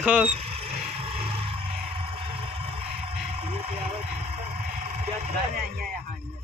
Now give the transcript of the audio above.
देखो।